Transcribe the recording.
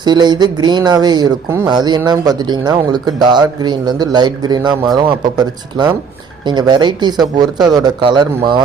சில இது க்ரீனாகவே இருக்கும். அது என்னன்னு பார்த்துட்டிங்கன்னா உங்களுக்கு டார்க் க்ரீன்லேருந்து லைட் க்ரீனாக மாறும். அப்போ பறிச்சிக்கலாம். நீங்கள் வெரைட்டிஸை பொறுத்து அதோட கலர்.